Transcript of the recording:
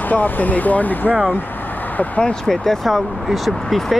Stopped and they go on the ground for punishment. That's how it should be.